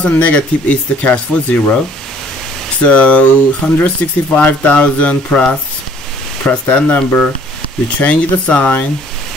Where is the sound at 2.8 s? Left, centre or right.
Left.